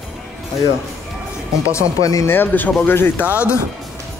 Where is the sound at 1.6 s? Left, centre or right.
Left.